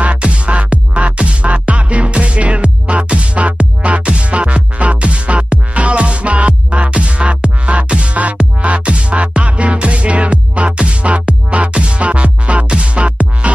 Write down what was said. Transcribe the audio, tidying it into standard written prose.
I keep thinking out of my. I keep thinking.